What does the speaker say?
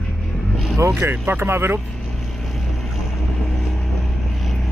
Oké, pak hem maar weer op.